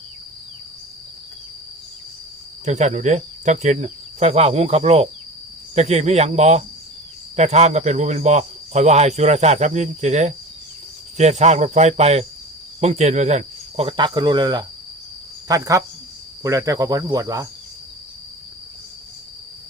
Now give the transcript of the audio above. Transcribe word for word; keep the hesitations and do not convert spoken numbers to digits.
จังซั่นหนูเด้ทักษิณไฟฟ้าหุงขับโลก ตะกี้มีหยังบ่ แต่ทางก็เป็นรูเป็นบ่คอยว่าให้สุรชาติทำนี้สิเด้ เสียทางรถไฟไป เมืองจีนว่าซั่นข้อยก็ตักขึ้นรถเลยล่ะ ท่านครับผู้ใดแต่ขอยบ่ทันบวชหวะ